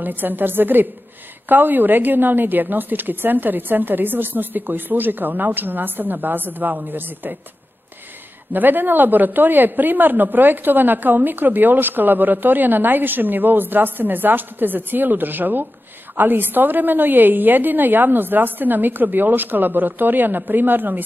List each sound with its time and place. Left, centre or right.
0.0 s a woman's voice: right
8.5 s a woman's voice: right